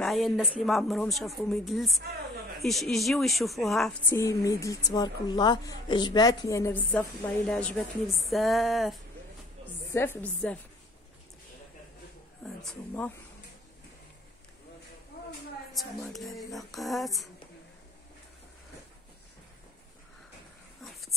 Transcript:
معايا الناس اللي ما عمرهم شافوا ميدلت يجيو يشوفوها. عرفتي ميدلت تبارك الله عجباتني أنا بزاف، والله الا عجباتني بزاف بزاف بزاف. هانتوما هاد العلاقات.